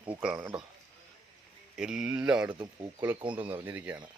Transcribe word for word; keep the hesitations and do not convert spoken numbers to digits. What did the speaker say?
പൂക്കളാണ് കണ്ടോ, എല്ലായിടത്തും പൂക്കളെ കൊണ്ട് നിറഞ്ഞിരിക്കുകയാണ്.